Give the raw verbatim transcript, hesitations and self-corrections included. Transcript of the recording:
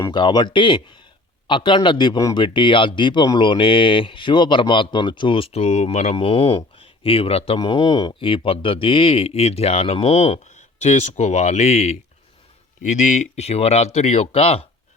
కాబట్టి అఖండ దీపం పెట్టి ఆ దీపంలోనే శివ పరమాత్మను చూస్తూ మనము ఈ వ్రతము, ఈ పద్ధతి, ఈ ధ్యానము చేసుకోవాలి. ఇది శివరాత్రి యొక్క.